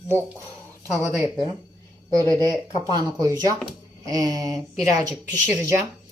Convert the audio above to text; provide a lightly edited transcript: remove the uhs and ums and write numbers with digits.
Wok tavada yapıyorum. Böyle de kapağını koyacağım. Birazcık pişireceğim.